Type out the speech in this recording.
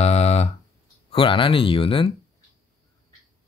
그걸 안 하는 이유는